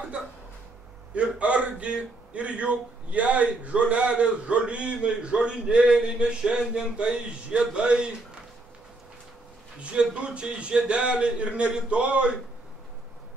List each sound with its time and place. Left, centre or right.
1.1 s a man's voice: right
9.8 s a man's voice: right